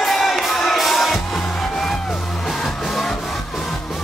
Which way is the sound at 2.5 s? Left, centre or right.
Centre.